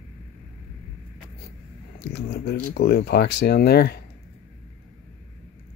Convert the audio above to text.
Get a little bit of glue epoxy on there.